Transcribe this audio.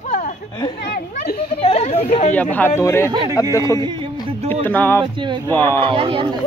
ये अब हाथ धो रहे हैं। अब देखो कि कितना वाह।